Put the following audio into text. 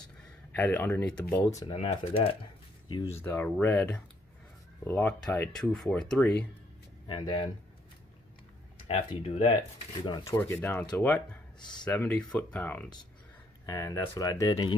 Add it underneath the bolts, and then after that, use the red Loctite 243, and then after you do that, you're gonna torque it down to what? 70 foot-pounds. And that's what I did. And you